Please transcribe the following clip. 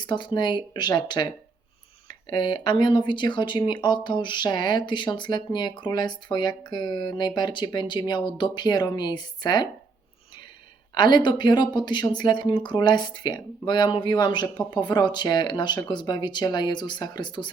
Istotnej rzeczy. A mianowicie chodzi mi o to, że tysiącletnie królestwo jak najbardziej będzie miało dopiero miejsce, ale dopiero po tysiącletnim królestwie, bo ja mówiłam, że po powrocie naszego Zbawiciela Jezusa Chrystusa.